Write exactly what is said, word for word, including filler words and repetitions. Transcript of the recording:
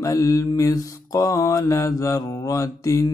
مثقال ذرة.